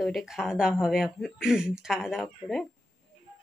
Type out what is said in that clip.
ওইটা খাওয়া দাওয়া হবে এখন, খাওয়া দাওয়া করে।